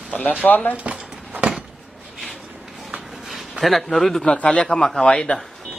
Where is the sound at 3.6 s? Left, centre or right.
Centre.